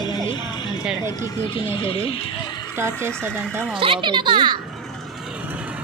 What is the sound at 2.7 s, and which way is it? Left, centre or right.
Speech, centre.